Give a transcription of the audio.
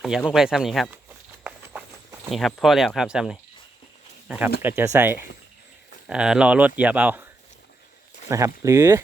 เหยียบลงไปซ้ำนี่ครับ นี่ครับพอแล้วครับซ้ำนี่ นะครับ ก็จะใส่ ล้อรถเหยียบเอา นะครับ หรือ